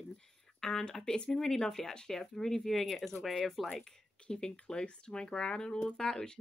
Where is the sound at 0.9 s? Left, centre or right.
Centre.